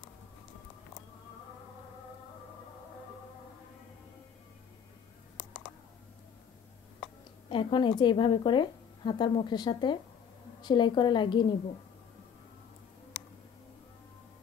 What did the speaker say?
এখন এই যে এইভাবে করে হাতার মুখের সাথে সেলাই করে লাগিয়ে নিব।